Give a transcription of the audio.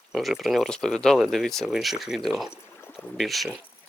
Ми вже про нього розповідали, дивіться в інших відео, там більше.